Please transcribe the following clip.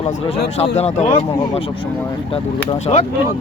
চলাচলের সময় সাবধানতা অবলম্বন করবা সবসময়, একটা দুর্ঘটনা সারা জীবন।